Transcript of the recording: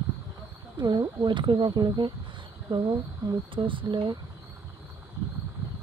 অলপ ৱেইট কৰিব আপোনালোকে, ৰ'ব, মুঠছিলে।